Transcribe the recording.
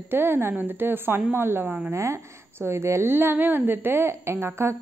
நான் வந்துட்டு ஃபன் மாலில் வாங்கினேன். ஸோ இது எல்லாமே வந்துட்டு எங்கள் அக்கா.